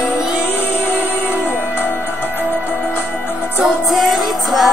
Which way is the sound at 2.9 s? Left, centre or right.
Left.